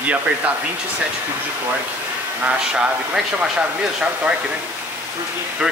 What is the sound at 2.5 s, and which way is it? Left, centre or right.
Speech, centre.